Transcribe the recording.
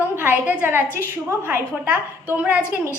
এবং ভাইদের জানাচ্ছি শুভ ভাইফোঁটা। তোমরা আজকে।